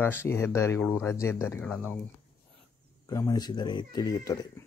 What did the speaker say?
ರಾಷ್ಟ್ರೀಯ ಹೆದ್ದಾರಿಗಳು, ರಾಜ್ಯ ಹೆದ್ದಾರಿಗಳನ್ನು ಗಮನಿಸಿದರೆ ತಿಳಿಯುತ್ತದೆ.